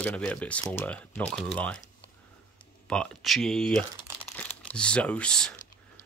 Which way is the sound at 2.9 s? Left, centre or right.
Centre.